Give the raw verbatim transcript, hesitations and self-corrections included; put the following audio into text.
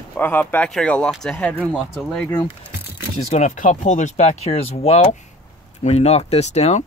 If I hop back here, I got lots of headroom, lots of legroom. She's gonna have cup holders back here as well when you knock this down.